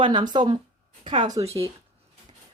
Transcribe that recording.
ว่าน้ำส้มข้าวซูชิ